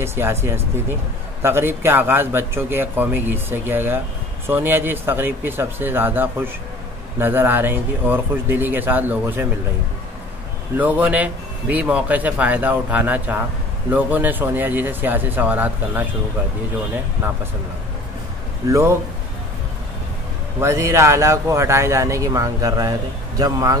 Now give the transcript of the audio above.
सियासी हस्ती थी। तकरीब के आगाज़ बच्चों के एक कौमी गीत से किया गया। सोनिया जी इस तकरीब की सबसे ज़्यादा खुश नज़र आ रही थी और खुश दिली के साथ लोगों से मिल रही थी। लोगों ने भी मौके से फ़ायदा उठाना चाहा। लोगों ने सोनिया जी से सियासी सवालात करना शुरू कर दिए जो उन्हें नापसंद लगा। लोग वज़ीर आला को हटाए जाने की मांग कर रहे थे। जब मांग।